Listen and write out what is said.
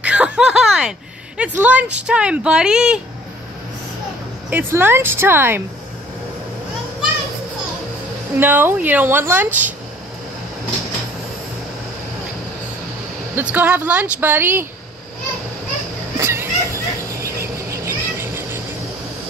Come on! It's lunchtime, buddy! It's lunchtime! No, you don't want lunch? Let's go have lunch, buddy.